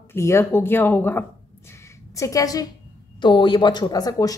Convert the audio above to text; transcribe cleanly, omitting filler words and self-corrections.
Clear हो गया होगा। ठीक है जी, तो ये बहुत छोटा सा क्वेश्चन।